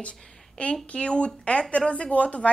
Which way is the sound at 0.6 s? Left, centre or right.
Left.